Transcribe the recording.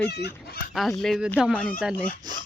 आज लय दमाने चाललंय.